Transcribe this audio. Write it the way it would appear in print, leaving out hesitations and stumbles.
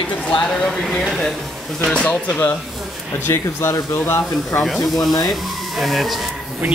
Jacob's ladder over here that was the result of a Jacob's ladder build-off impromptu one night. And it's